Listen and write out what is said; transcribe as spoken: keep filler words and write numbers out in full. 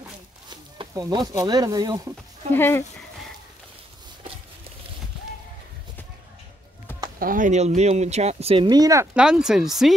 Conozco verde yo. Ay, Dios mío, mucha. Se mira tan sencillo.